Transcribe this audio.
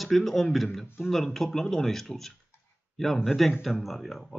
Birimde? 10 birimde. Bunların toplamı da 10'a eşit olacak. Ya ne denklem var ya.